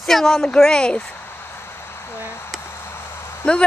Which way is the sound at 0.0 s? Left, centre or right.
Centre.